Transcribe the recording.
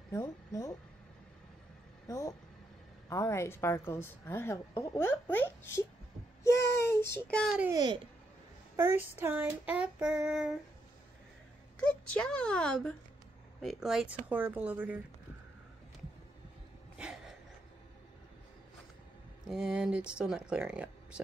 No, no, no. All right, Sparkles, I'll help. Oh, well, wait, yay, she got it. First time ever. Good job. Wait, light's horrible over here. And it's still not clearing up, so.